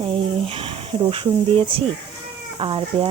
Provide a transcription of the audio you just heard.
এই রসুন দিয়েছি আর পেঁয়াজ।